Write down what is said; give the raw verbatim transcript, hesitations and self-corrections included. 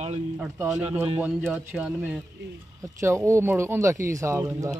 اٹھتالی اور بونجا، چھیانویں۔ اچھا، اوہ مڑ اوہدا کی حساب ہوندا؟